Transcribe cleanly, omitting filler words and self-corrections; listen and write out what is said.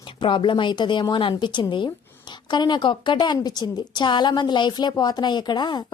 Problem అవుతుందేమో అని అనిపించింది. కానీ నాకు ఒక్కటే అనిపించింది, చాలామంది లైఫ్లే పోతున్నాయి ఇక్కడ.